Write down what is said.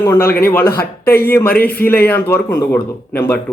ఉండాలి, కానీ వాళ్ళు హట్ అయ్యి మరీ ఫీల్ అయ్యేంత వరకు ఉండకూడదు. నెంబర్ 2.